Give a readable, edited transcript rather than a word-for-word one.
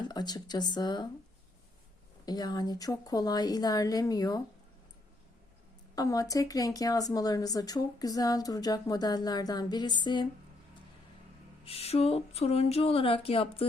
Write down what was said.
Açıkçası yani çok kolay ilerlemiyor. Ama tek renk yazmalarınıza çok güzel duracak modellerden birisi. Şu turuncu olarak yaptığım.